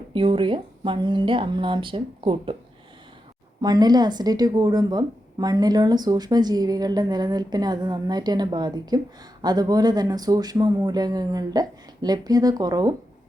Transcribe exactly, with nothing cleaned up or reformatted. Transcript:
Urea മണ്ണിൻ്റെ അമ്ലാംശം കൂട്ടും. മണ്ണിലെ അസിഡിറ്റി കൂടുമ്പം മണ്ണിലുള്ള സൂക്ഷ്മജീവികളുടെ നിലനിൽപ്പിനെ അത് നന്നായിട്ട് തന്നെ ബാധിക്കും. അതുപോലെ തന്നെ സൂക്ഷ്മ മൂലകങ്ങളുടെ ലഭ്യത കുറവും.